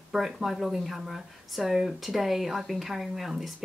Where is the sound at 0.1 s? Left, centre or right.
Centre.